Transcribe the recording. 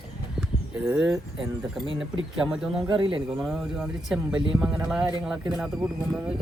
ഇത് എന്തൊക്കെ മീനെ പിടിക്കാൻ പറ്റുമെന്ന് നമുക്കറിയില്ല. എനിക്ക് തോന്നുന്നു ഒരുമാതിരി ചെമ്പല്ലിയും അങ്ങനെയുള്ള കാര്യങ്ങളൊക്കെ ഇതിനകത്ത് കൊടുക്കുന്നത്.